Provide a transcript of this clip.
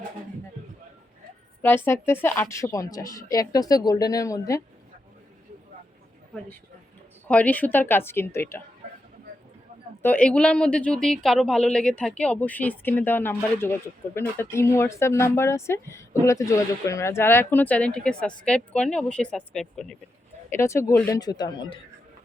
Price থাকতেছে 850। এই একটা হচ্ছে গোল্ডেনের মধ্যে, খয়েরি সুতার কাজ কিন্তু এটা। তো এগুলার মধ্যে যদি কারো ভালো লেগে থাকে অবশ্যই স্ক্রিনে দেওয়া নাম্বারে যোগাযোগ করবেন। ওটাতে imo WhatsApp number আছে, ওগুলোতে যোগাযোগ করে নেবেন। আর যারা এখনও চ্যানেলটিকে সাবস্ক্রাইব করেনি অবশ্যই সাবস্ক্রাইব করে নেবেন। এটা হচ্ছে গোল্ডেন সুতার মধ্যে।